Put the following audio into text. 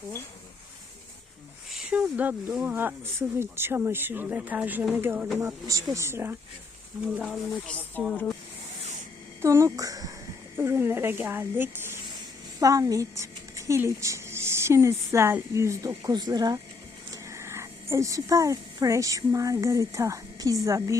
Bu. Şurada Doğa sıvı çamaşır deterjanı gördüm. 65 lira. Bunu da almak istiyorum. Donuk ürünlere geldik. Banvit piliç şinitzel 109 lira. Süper Fresh Margarita pizza.